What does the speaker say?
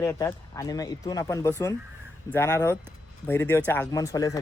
येतात आणि मग इथून आपण बसून जाणार आहोत भैरीदेवाच्या आगमन सोहळ्यासाठी.